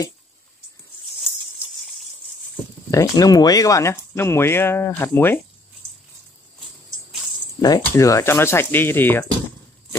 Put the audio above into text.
Đấy, nước muối các bạn nhé, nước muối, hạt muối. Đấy, rửa cho nó sạch đi thì.